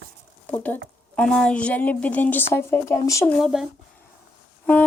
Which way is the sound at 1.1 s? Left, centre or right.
Centre.